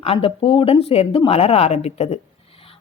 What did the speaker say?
அந்த பூவுடன் சேர்ந்து மலர ஆரம்பித்தது.